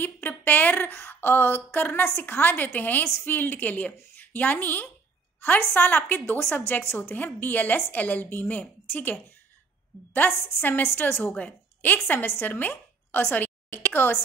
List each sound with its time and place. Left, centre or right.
0.0 s a woman's voice: left
11.3 s a woman's voice: left